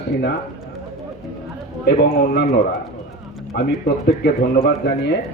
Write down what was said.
সিনহা এবং অন্যান্যরা, আমি প্রত্যেককে ধন্যবাদ জানিয়ে।